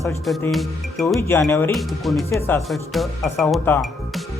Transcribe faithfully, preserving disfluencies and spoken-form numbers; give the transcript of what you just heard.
ते चोवीस जानेवारी एकोणीसशे सहासष्ट असा होता.